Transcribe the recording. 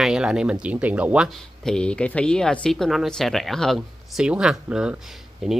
Là anh em mình chuyển tiền đủ á thì cái phí ship của nó sẽ rẻ hơn xíu ha. Đó. Thì nếu